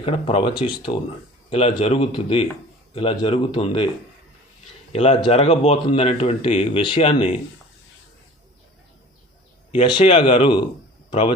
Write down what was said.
ఇక్కడ ప్రవచిస్తూ ఉన్నాడు. ఇలా జరుగుతుంది, ఇలా జరుగుతుంది, ఇలా జరగబోతుంది అనేటువంటి విషయాన్ని యెషయా గారు.